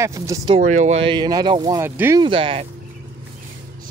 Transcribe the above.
Half of the story away, and I don't want to do that.